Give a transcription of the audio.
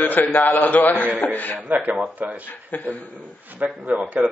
Hogy nálad van. Igen, nekem adta, és be van.